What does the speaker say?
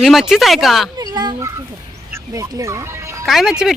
ही मच्छीच आहे का? भेटले. काय मच्छी?